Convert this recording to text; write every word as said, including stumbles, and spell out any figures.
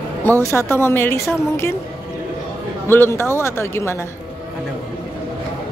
Mau satu sama Melisa mungkin? Belum tahu atau gimana? Ada.